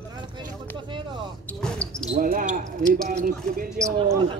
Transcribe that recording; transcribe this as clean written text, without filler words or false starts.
Wala. Rebound Escobillo.